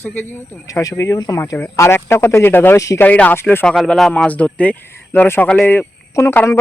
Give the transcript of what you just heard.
600 KG মতো। 600 কেজির মতো মাছ হবে। আর একটা কথা যেটা, ধরো শিকারিরা আসলো সকালবেলা মাছ ধরতে, ধরো সকালে কোনো কারণ।